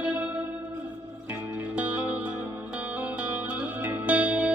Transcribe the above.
(no speech)